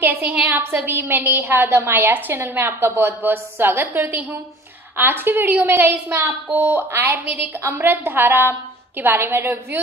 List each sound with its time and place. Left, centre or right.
0.0 s a woman's voice: right